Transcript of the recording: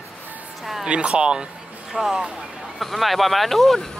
ใช่ ริมคลอง คลอง มันใหม่บอยมาแล้วนู่น